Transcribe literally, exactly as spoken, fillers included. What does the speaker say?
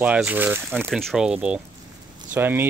Flies were uncontrollable. So I immediately